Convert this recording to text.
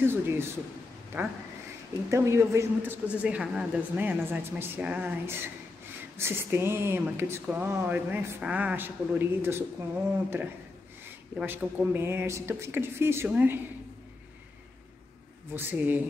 Preciso disso, tá? Então, eu vejo muitas coisas erradas, né, nas artes marciais, o sistema que eu discordo, né, faixa colorida, eu sou contra, eu acho que é o comércio, então fica difícil, né? Você